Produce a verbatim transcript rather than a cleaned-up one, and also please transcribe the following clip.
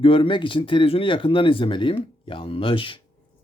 Görmek için televizyonu yakından izlemeliyim. Yanlış.